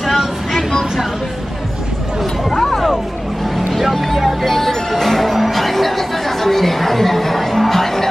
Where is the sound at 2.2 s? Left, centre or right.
Centre.